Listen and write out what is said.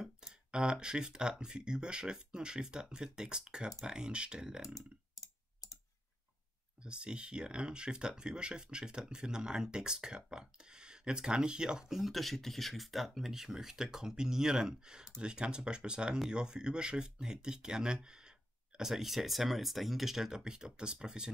Schriftarten für Überschriften und Schriftarten für Textkörper einstellen. Das sehe ich hier, ja? Schriftarten für Überschriften, Schriftarten für normalen Textkörper. Jetzt kann ich hier auch unterschiedliche Schriftarten, wenn ich möchte, kombinieren. Also ich kann zum Beispiel sagen, ja, für Überschriften hätte ich gerne, also ich sei mal jetzt dahingestellt, ob das professionell